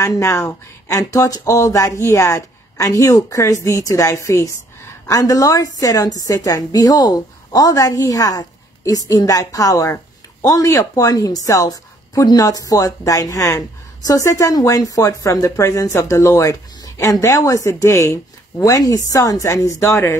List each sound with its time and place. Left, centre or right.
0.0 s a woman's voice: left